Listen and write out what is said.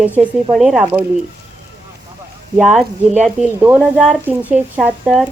यशस्वीपणे राबवली. यात जिल्ह्यातील 2376.